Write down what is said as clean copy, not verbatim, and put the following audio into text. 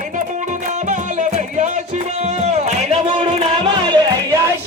పైన మూడు నామాలనయ్యా శివ. పైన మూడు నామాలు అయ్యా.